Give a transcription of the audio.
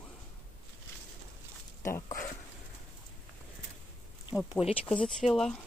Так. Ой, полечка зацвела.